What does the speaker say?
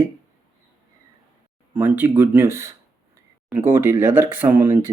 మంచి good news. ఇంకొకటి లెదర్కి సంబంధించి.